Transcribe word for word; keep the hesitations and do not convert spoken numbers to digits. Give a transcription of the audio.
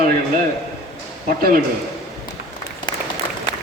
பட்டம் வென்றவர்.